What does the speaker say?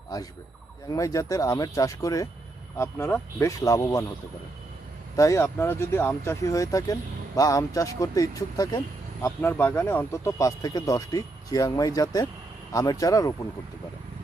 আসবে। চিয়াংমাই জাতের আমের চাষ করে আপনারা বেশ লাভবান হতে পারেন। তাই আপনারা যদি আম চাষি হয়ে থাকেন বা আম চাষ করতে ইচ্ছুক থাকেন, আপনার বাগানে অন্তত 5 থেকে 10টি চিয়াংমাই জাতের আমের চারা রোপণ করতে পারেন।